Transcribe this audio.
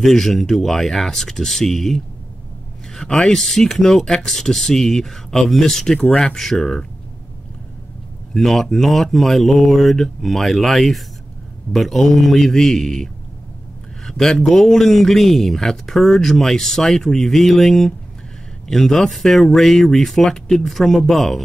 Vision do I ask to see. I seek no ecstasy of mystic rapture. Naught, naught, my Lord, my life, but only thee. That golden gleam hath purged my sight, revealing in the fair ray reflected from above.